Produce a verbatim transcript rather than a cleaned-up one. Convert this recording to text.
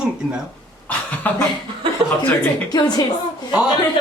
있나요? 갑자기. 교재. 아!